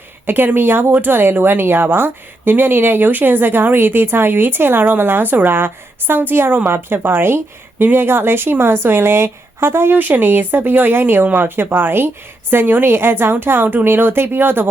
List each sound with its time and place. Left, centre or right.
0.3 s speech: right